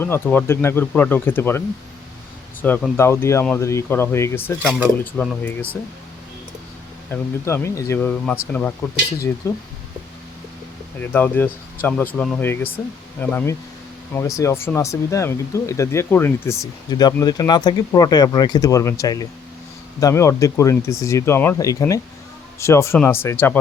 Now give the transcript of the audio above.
অথবা অর্ধেক না করে পুরোটাও খেতে পারেন। সো এখন দাও দিয়ে আমাদের করা হয়ে গেছে, চামড়াগুলি ছুলানো হয়ে গেছে। এখন কিন্তু আমি এই যেভাবে মাঝখানে ভাগ করতেছি, যেহেতু এই যে দাও দিয়ে চামড়া ছুলানো হয়ে গেছে, এখন আমার কাছে এই অপশন আছে বিধায় আমি কিন্তু এটা দিয়ে করে নিতেছি। যদি আপনাদের এটা না থাকে পুরোটাই আপনারা খেতে পারবেন চাইলে, কিন্তু আমি অর্ধেক করে নিতেছি যেহেতু আমার এখানে সে অপশন আছে চাপা।